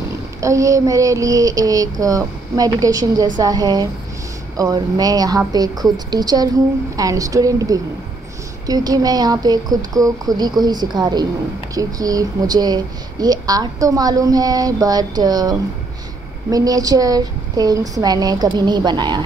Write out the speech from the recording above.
और ये मेरे लिए एक मेडिटेशन जैसा है और मैं यहाँ पे खुद टीचर हूँ एंड स्टूडेंट भी हूँ, क्योंकि मैं यहाँ पे खुद को खुद ही को ही सिखा रही हूँ, क्योंकि मुझे ये आर्ट तो मालूम है but miniature things मैंने कभी नहीं बनाया।